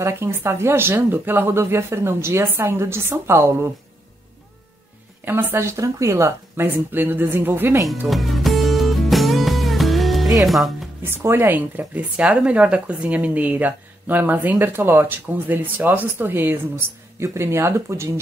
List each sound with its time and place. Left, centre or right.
0.0 s speech: right
5.2 s speech: right
8.1 s music: centre
10.4 s speech: centre
11.1 s speech: right